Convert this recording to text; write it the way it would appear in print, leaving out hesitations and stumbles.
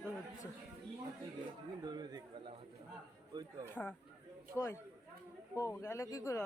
হচ্ছে। হ্যাঁ, কই? ও গেল কি করে?